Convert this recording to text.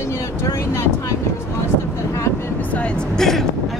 You know, during that time there was a lot of stuff that happened besides I